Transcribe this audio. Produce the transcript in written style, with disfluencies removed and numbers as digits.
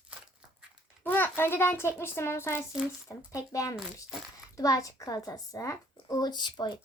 Bunu önceden çekmiştim ama sonra silmiştim. Pek beğenmemiştim. Dubai çikolatası. Uç boyutu.